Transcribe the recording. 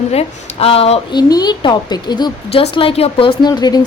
ಅಂದರೆ any topic ಇದು, just like your personal reading.